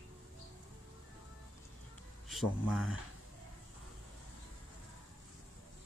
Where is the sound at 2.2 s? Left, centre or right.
Centre.